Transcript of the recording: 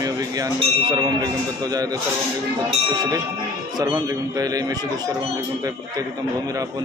विज्ञानमयो सर्वं जगतं तत्तो जायते, सर्वं जगतं तत्तिष्ठति, सर्वं जगतं तैलयमेषु, सर्वं जगतं प्रत्यधितं भूमिरापो।